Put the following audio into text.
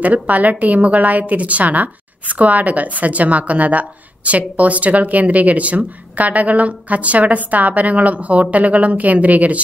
പല ടീമുകളായി തിരിച്ചാണ് സ്ക്വാഡുകൾ സജ്ജമാക്കുന്നത്. ചെക്ക് പോസ്റ്റുകൾ കേന്ദ്രീകരിച്ചും കടകളും കച്ചവട സ്ഥാപനങ്ങളും ഹോട്ടലുകളും കേന്ദ്രീകരിച്ചും.